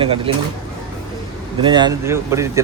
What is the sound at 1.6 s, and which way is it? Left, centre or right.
Speech, centre.